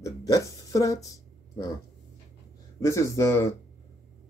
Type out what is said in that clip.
The death threats? No. This is the